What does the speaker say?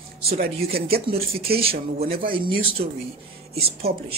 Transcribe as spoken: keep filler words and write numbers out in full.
so that you can get notification whenever a new story is published.